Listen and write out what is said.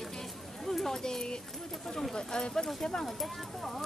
Vwj los ces Vwj thiab Paj Zoo nkawd, Paj Zoo thiab Vaj nkawd caij tsheb tuaj.